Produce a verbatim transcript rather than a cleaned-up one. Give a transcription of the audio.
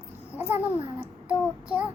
ഇതാണ് മണത്ത് നോക്കിയാ.